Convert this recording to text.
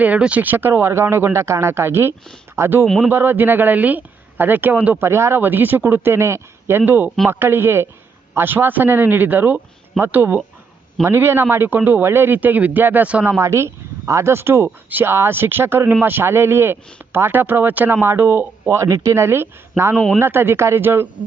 ಎರಡು ಶಿಕ್ಷಕರು ವರ್ಗಾವಣೆಗೊಂಡ ಕಾರಣಕ್ಕಾಗಿ ಅದು ಮುಂಬರುವ ದಿನಗಳಲ್ಲಿ ಅದಕ್ಕೆ ಒಂದು ಪರಿಹಾರ ಒದಗಿಸಿಕೊಡುತ್ತೇನೆ ಎಂದು ಮಕ್ಕಳಿಗೆ ಆಶ್ವಾಸನೆಯನ್ನು ನೀಡಿದರು ಮತ್ತು ಮನವಿಯನ್ನು ಮಾಡಿಕೊಂಡು ಒಳ್ಳೆಯ ರೀತಿಯಾಗಿ ವಿದ್ಯಾಭ್ಯಾಸವನ್ನು ಮಾಡಿ, ಆದಷ್ಟು ಆ ಶಿಕ್ಷಕರು ನಿಮ್ಮ ಶಾಲೆಯಲ್ಲಿಯೇ ಪಾಠ ಪ್ರವಚನ ಮಾಡುವ ನಿಟ್ಟಿನಲ್ಲಿ ನಾನು ಉನ್ನತ ಅಧಿಕಾರಿ.